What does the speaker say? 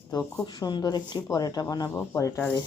তো খুব সুন্দর একটি পরোটা বানাবো। পরোটা।